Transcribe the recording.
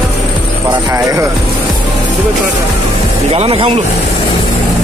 पराठा आयो, निकाल न खाउँ लु।